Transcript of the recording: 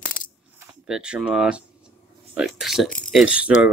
Vetromos, like it's